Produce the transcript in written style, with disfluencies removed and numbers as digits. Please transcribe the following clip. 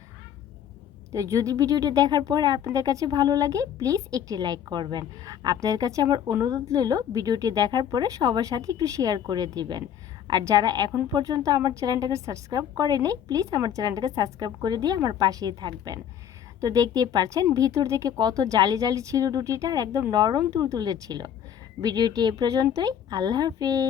তো যদি ভিডিওটি দেখার পরে আপনাদের কাছে ভালো লাগে প্লিজ একটি লাইক করবেন। আপনাদের কাছে আমার অনুরোধ রইল ভিডিওটি দেখার পরে সবার সাথে একটু শেয়ার করে দিবেন। আর যারা এখন পর্যন্ত আমার চ্যানেলটাকে সাবস্ক্রাইব করেনি প্লিজ আমার চ্যানেলটাকে সাবস্ক্রাইব করে দিয়ে আমার পাশেই থাকবেন। তো দেখতেই পাচ্ছেন ভিতর থেকে কত জালি জালি ছিল রুটিটা, আর একদম নরম তুলতুলে ছিল। ভিডিওটি এ পর্যন্তই, আল্লাহ হাফেজ।